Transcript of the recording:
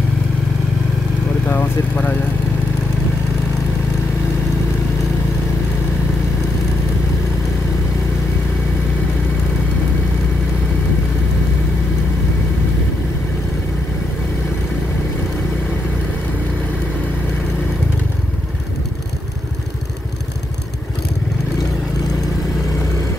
Ahorita vamos a ir para allá.